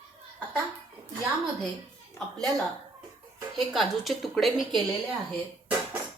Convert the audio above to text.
आता यामध्ये आपल्याला हे काजूचे तुकडे मी केलेले आहेत.